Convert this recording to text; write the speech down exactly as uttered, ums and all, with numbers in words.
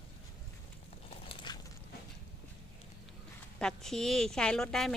ผักชีใช้รถได้ไหม